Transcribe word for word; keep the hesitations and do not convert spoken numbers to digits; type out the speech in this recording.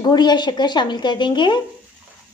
गुड़ या शक्कर शामिल कर देंगे।